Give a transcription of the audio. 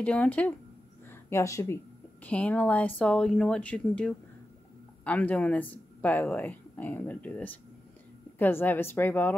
Doing too. Y'all should be can of Lysol. You know what you can do? I'm doing this, by the way. I am going to do this because I have a spray bottle.